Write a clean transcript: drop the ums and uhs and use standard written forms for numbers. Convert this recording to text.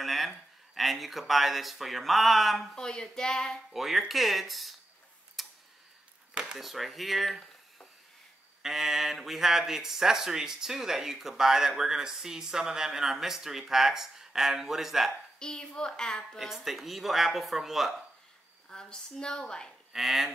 And you could buy this for your mom. Or your dad. Or your kids. Put this right here. And we have the accessories too that you could buy that we're going to see some of them in our mystery packs. And what is that? Evil Apple. It's the evil apple from what? Snow White. And